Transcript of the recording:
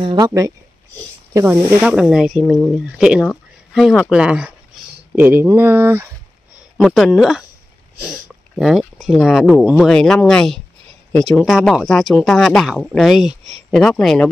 Góc đấy. Chứ còn những cái góc đằng này thì mình kệ nó. Hay hoặc là để đến một tuần nữa. Đấy, thì là đủ 15 ngày để chúng ta bỏ ra, chúng ta đảo. Đây, cái góc này nó.